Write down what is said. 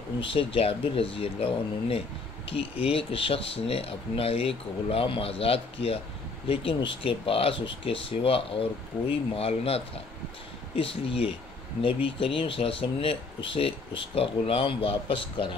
उनसे जाबिर रज़ी अल्लाह अन्हु ने कि एक शख्स ने अपना एक ग़ुलाम आज़ाद किया, लेकिन उसके पास उसके सिवा और कोई माल न था, इसलिए नबी करीम सल्लल्लाहु अलैहि वसल्लम ने उसे उसका ग़ुलाम वापस करा।